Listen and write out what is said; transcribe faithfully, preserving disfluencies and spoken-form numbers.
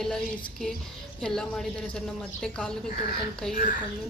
ಎಲ್ಲ ಹಿಸ್ಕಿ ಎಲ್ಲ ಮಾಡಿದ್ದಾರೆ ಸರ್. ನಮ್ಮ ಅತ್ತೆ ಕಾಲುಗಳು ತೊಳ್ಕೊಂಡು ಕೈ ಹಿಡ್ಕೊಂಡು.